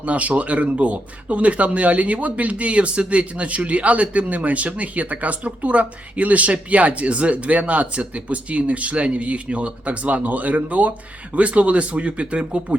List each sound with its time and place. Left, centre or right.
0.0 s speech: right